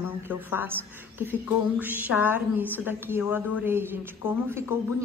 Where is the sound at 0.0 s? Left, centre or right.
Centre.